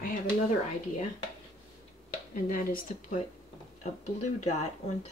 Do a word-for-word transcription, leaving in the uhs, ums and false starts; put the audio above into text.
I have another idea, and that is to put a blue dot on